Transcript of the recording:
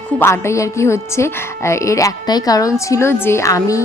খুব আড্ডাই আর কি হচ্ছে। এর একটাই কারণ ছিল যে আমি